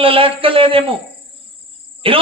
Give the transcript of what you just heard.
లెక్కలేదేమో.